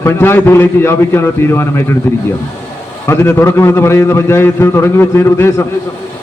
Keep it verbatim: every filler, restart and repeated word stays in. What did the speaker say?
പഞ്ചായത്തുകളിലേക്ക് വ്യാപിക്കാനുള്ള തീരുമാനം ഏറ്റെടുത്തിരിക്കുകയാണ്. അതിന്റെ തുടക്കമെന്ന് പറയുന്ന പഞ്ചായത്ത് തുടങ്ങി വെച്ചതിന്റെ ഉദ്ദേശം.